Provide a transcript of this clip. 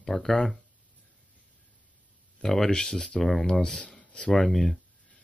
Пока товарищество у нас с вами.